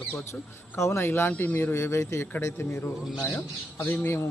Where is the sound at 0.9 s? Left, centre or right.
Left.